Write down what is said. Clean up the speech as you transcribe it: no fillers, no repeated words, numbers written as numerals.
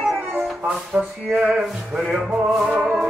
Hasta siempre, amor.